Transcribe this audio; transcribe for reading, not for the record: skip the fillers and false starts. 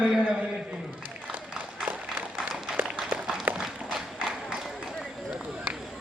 என வரவேற்கிறோம்.